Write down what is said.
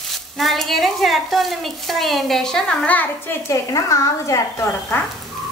നാളികേരം ചേർത്ത് ഒന്ന് മിക്സ് ആയതിന് ശേഷം നമ്മൾ അരച്ച് വെച്ചേക്കണ മാവ് ചേർത്ത് കൊടുക്കാം.